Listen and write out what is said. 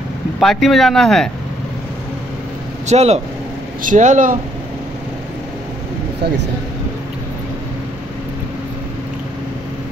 Party में जाना है। चलो चलो। गुस्सा कैसे?